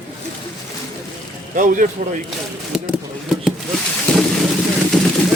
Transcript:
हा, उजेड सोडा इकडे, उजेड सोडा, उजेड सोडा.